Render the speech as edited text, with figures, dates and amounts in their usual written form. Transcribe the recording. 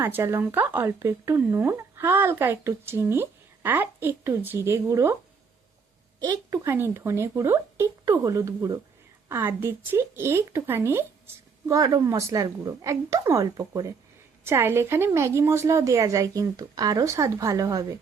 কাঁচা লঙ্কা, অল্প একটু নুন, হালকা একটু চিনি আর একটু জিরে গুঁড়ো, একটুখানি ধনে গুঁড়ো, একটু হলুদ গুঁড়ো, আর দিচ্ছি একটুখানি গরম মশলার গুঁড়ো, একদম অল্প করে। চাইলে এখানে ম্যাগি মশলাও দেওয়া যায়, কিন্তু আরও স্বাদ ভালো হবে।